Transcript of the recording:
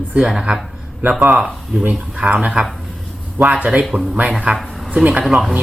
เสื้อนะครับ แล้วก็อยู่ในถุงเท้านะครับ ว่าจะได้ผลหรือไม่นะครับ ซึ่งในการทดลองครั้งนี้